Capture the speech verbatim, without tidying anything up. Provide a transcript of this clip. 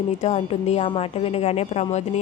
అంటుంది. ఆ మాట వినగానే ప్రమోదిని.